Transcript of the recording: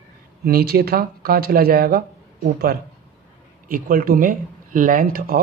नीचे था कहाँ चला जाएगा, ऊपर, इक्वल टू में लेंथ ऑफ।